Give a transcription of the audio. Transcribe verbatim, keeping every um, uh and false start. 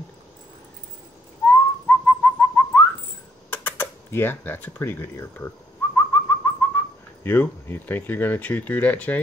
Yeah, that's a pretty good ear perk. You? You think you're gonna chew through that chain?